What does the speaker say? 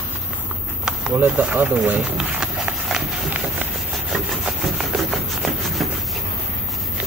Roll it the other way.